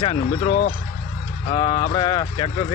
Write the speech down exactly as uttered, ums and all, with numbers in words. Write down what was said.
મિત્રો, આપણે ટ્રેક્ટરથી.